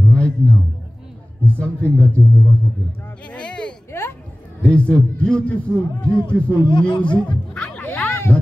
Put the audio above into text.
Right now is something that you'll never forget. There's a beautiful, beautiful music.